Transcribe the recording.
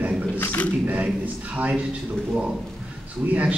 Bag, but the sleeping bag is tied to the wall. So we actually